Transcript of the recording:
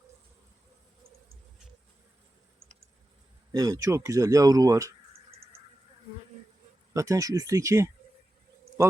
Evet, çok güzel yavru var. Zaten şu üstteki bal